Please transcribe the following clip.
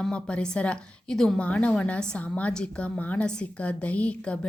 ನಮ್ಮ ಪರಿಸರ ಇದು ಮಾನವನ ಸಾಮಾಜಿಕ, ಮಾನಸಿಕ, ದೈಹಿಕ.